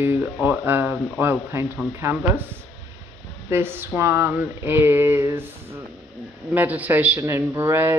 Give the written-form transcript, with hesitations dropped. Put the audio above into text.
Oil paint on canvas. This one is Meditation in Red.